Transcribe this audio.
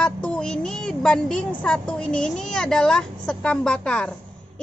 Satu ini banding satu ini adalah sekam bakar.